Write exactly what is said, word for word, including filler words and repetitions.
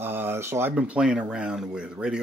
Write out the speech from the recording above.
Uh, so I've been playing around with radio.